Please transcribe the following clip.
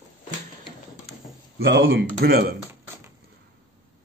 La oğlum bu ne lan?